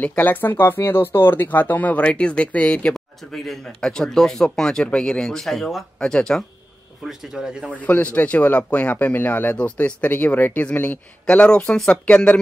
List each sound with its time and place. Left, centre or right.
0.0 s speech: left
2.9 s speech: centre
7.1 s speech: centre
7.8 s speech: centre